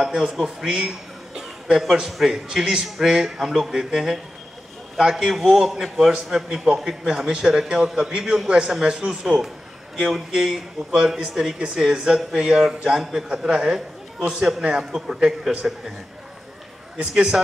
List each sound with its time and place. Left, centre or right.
0.0 s a man's voice: centre
17.0 s a man's voice: centre